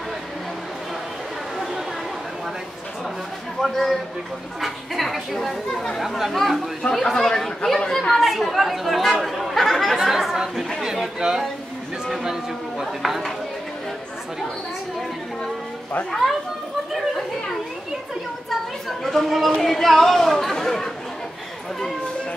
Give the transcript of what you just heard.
उहाँलाई राम्रो राम्रो काम गरिरहनु। मेरो प्रिय मित्र हिमेश नेपालीज्यूको बर्थडेमा सरी भएको छु। यो त म लगाउने क्या हो।